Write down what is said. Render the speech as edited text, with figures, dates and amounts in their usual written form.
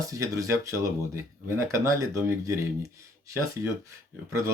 Здравствуйте, друзья пчеловоды! Вы на канале Домик в деревне. Сейчас идет продолжение.